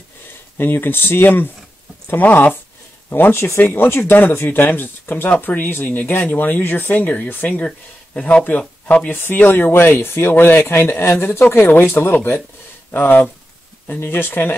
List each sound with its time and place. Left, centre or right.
0.6 s speech: left
9.1 s speech: left